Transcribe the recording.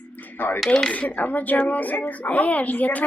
Tarihten Değil ama canlansanız eğer yatan.